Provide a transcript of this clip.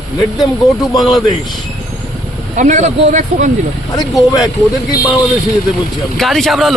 Let them go to Bangladesh. আপনাকে তো go back slogan দিল। আরে গো ব্যাক, ওদেরকেই বাংলাদেশে যেতে বলছি আমি। গাড়ি চাপড়ালো।